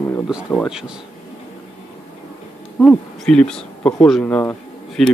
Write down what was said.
Ее доставать сейчас. Ну, Philips, похожий на Philips.